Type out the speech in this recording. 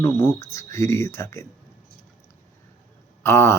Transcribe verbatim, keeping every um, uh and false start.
মুখ ফিরিয়ে থাকেন। আর।